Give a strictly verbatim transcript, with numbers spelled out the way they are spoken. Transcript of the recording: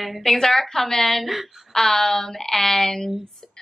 Things are coming. Um, and.